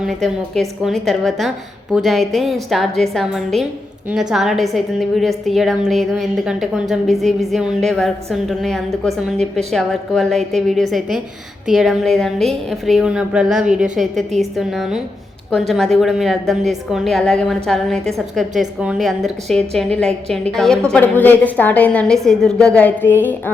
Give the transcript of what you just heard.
అయితే మొక్కేసుకొని తర్వాత పూజ అయితే స్టార్ట్ చేసామండి. ఇంకా చాలా డేస్ అవుతుంది వీడియోస్ తీయడం లేదు, ఎందుకంటే కొంచెం బిజీ బిజీ ఉండే వర్క్స్ ఉంటున్నాయి. అందుకోసం అని చెప్పేసి ఆ వర్క్ వల్ల అయితే వీడియోస్ అయితే తీయడం లేదండి. ఫ్రీ ఉన్నప్పుడల్లా వీడియోస్ అయితే తీస్తున్నాను. కొంచెం అది కూడా మీరు అర్థం చేసుకోండి. అలాగే మన ఛానల్ని అయితే సబ్స్క్రైబ్ చేసుకోండి, అందరికీ షేర్ చేయండి, లైక్ చేయండి. అయ్యప్ప పడి పూజ అయితే స్టార్ట్ అయిందండి. శ్రీ దుర్గా గాయత్రి.